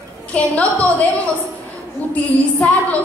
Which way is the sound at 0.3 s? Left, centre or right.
Centre.